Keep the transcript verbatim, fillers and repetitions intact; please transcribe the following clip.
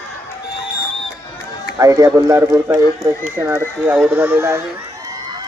I T I बल्लारपूरचा एक प्रशिक्षणार्थी out झालेला आहे.